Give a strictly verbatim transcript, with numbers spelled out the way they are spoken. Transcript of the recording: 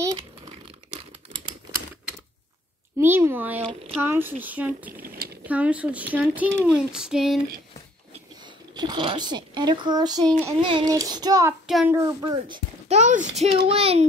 Meanwhile, Thomas was shunting, Thomas was shunting Winston to crossing, at a crossing, and then they stopped under a bridge. Those two went.